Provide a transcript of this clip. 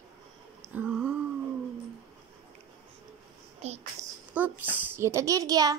उप्स, ये तो गिर गया।